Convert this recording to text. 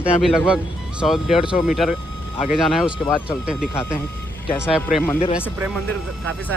अभी लगभग 100-150 मीटर आगे जाना है, उसके बाद चलते हैं, दिखाते हैं कैसा है प्रेम मंदिर। वैसे प्रेम मंदिर काफ़ी सारे।